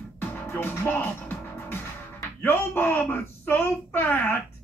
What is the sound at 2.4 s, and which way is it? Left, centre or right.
Speech, left.